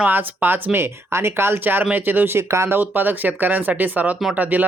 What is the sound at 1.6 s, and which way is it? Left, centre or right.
Speech, right.